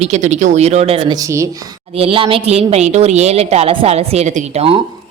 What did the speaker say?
துடிக்க துடிக்க உயிரோடு இருந்துச்சு. அது எல்லாமே க்ளீன் பண்ணிவிட்டு ஒரு 7-8 அலசு அலசி எடுத்துக்கிட்டோம்.